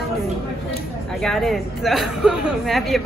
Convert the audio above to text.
And I got in, so I'm happy about